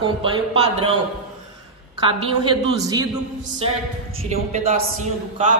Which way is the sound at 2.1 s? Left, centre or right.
Centre.